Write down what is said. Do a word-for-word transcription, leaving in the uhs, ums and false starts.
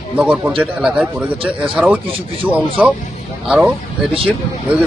নগর পঞ্চায়েত এলাকায় পড়ে গেছে। এছাড়াও কিছু কিছু অংশ আরও এডিসির রয়ে গেছে।